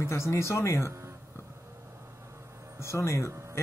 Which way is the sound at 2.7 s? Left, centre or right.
Left.